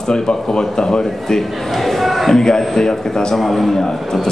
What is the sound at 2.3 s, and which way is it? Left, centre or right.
A man's voice, centre.